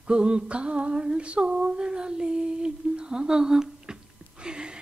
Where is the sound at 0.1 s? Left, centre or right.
Right.